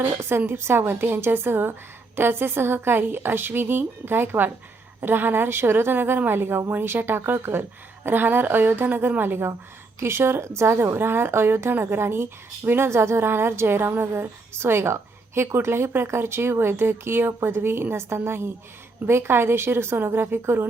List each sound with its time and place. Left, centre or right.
0.2 s a woman's voice: right
8.0 s a woman's voice: right
10.0 s a woman's voice: right
12.9 s a woman's voice: right